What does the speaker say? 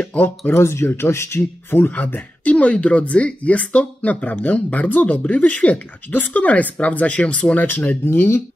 O rozdzielczości Full HD. I moi drodzy, jest to naprawdę bardzo dobry wyświetlacz. Doskonale sprawdza się w słoneczne dni.